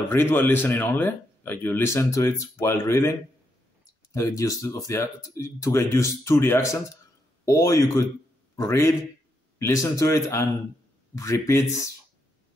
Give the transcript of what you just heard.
Read while listening only, like you listen to it while reading, to get used to the accent, or you could read, listen to it, and repeat.